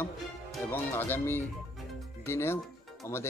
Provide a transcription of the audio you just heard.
এবং আগামী দিনেও আমাদের।